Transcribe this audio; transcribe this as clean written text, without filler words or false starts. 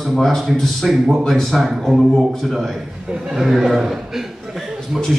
By asking him to sing what they sang on the walk today. There you go. As much as